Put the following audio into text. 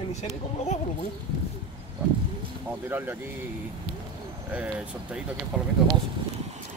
Ni sé ni cómo lo bajo, loco. Bueno, vamos a tirarle aquí el sorteíto aquí en Palomito de José.